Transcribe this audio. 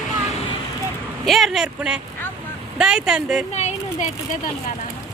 Air ನೆರ್ಪುಣೆ ದಾಯ್ತಂದು.